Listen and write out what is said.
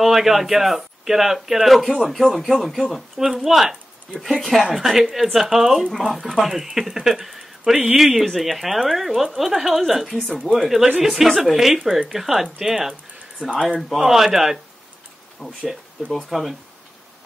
Oh my god, get out. Get out, get out. No, kill them, kill them, kill them, kill them. With what? Your pickaxe. It's a hoe? Keep them off guard. What are you using? A hammer? What the hell is that? It's a piece of wood. It looks like a piece of paper. God damn. It's an iron bar. Oh, I died. Oh shit. They're both coming.